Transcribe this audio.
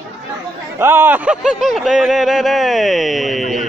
Đây, đây, đây, đây.